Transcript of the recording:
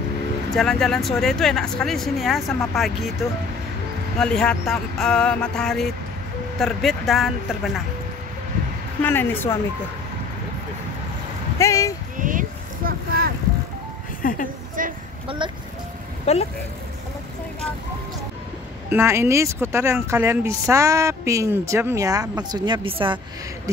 Jalan-jalan sore itu enak sekali di sini ya, sama pagi itu melihat matahari terbit dan terbenam. Mana ini suamiku? Hey. Balık. Balık. Nah, ini skuter yang kalian bisa pinjem ya, maksudnya bisa.